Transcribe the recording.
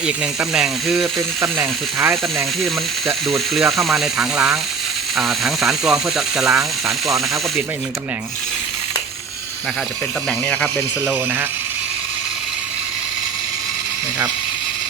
อีกหนึ่งตำแหน่งคือเป็นตำแหน่งสุดท้ายตำแหน่งที่มันจะดูดเกลือเข้ามาในถังล้าง ถังสารกรองเพื่อจะล้างสารกรองนะครับ ก็บิดมาอีกหนึ่งตำแหน่ง นะครับจะเป็นตำแหน่งนี้นะครับเป็น slow นะฮะ นะครับ